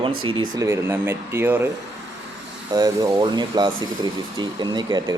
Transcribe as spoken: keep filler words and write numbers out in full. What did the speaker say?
One സീരീസിൽ വരുന്ന meteor, അതായത് All New Classic three fifty എന്നീ കാറ്റഗറി.